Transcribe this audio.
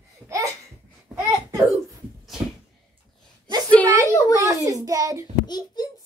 Mr. Ratty, the boss is dead. Ethan.